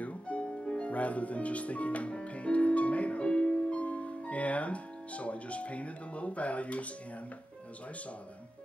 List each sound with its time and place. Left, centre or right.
0.0 s music: left